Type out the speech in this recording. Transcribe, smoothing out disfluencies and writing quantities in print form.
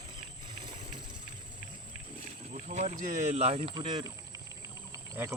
গোসাবার যে লাহিড়ীপুরের এক।